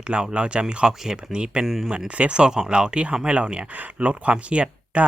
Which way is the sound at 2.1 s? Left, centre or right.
Right.